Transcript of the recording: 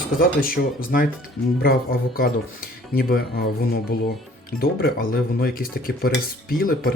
Сказати, що, знаєте, брав авокадо, ніби воно було добре, але воно якесь таке переспіле.